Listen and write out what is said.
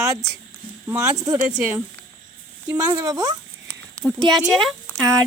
আজ মাছ ধরেছে। কি মাছ রে বাবু? পুঁটি আছে আর।